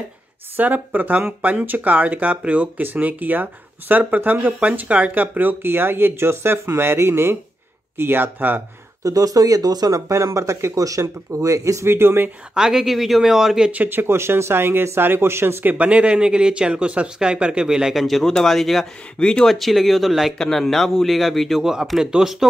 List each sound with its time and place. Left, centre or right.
0.6 s speech: right
9.0 s speech: right
12.5 s a man's voice: centre
13.7 s speech: right
15.6 s a man's voice: right; by 22.5 s centre